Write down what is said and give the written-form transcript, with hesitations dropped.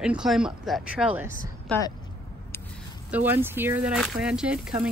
And climb up that trellis. But the ones here that I planted coming